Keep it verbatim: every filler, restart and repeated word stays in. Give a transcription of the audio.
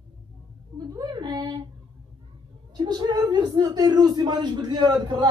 ودوي معاه. انت باش غيعرف خصني نعطيه الروسي، ما غاديش يجبد لي هذاك.